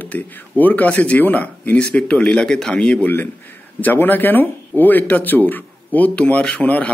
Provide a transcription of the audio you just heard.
ওর কাছে যেও না, ইন্সপেক্টর লীলাকে থামিয়ে বললেন। যাব না কেন? ও একটা চোর, ও তোমার সোনার।